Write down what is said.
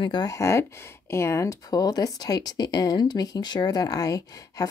I'm going to go ahead and pull this tight to the end, making sure that I have